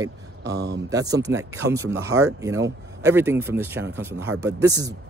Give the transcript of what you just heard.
That's something that comes from the heart, you know. Everything from this channel comes from the heart, but this is